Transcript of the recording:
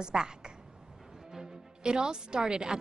Back. It all started at